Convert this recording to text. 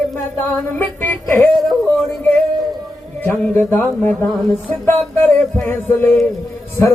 میدان مٹی ڈھیر ہون گے۔ جنگ دا میدان سدھا کرے فیصلے۔